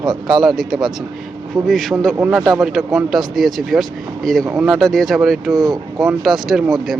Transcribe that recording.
Colour দেখতে পাচ্ছেন, খুবই সুন্দর। ওড়নাটা আবার এটা কন্ট্রাস্ট দিয়েছে ভিউয়ার্স। এই দেখুন ওড়নাটা দিয়েছে আবার একটু কন্ট্রাস্টের মধ্যে।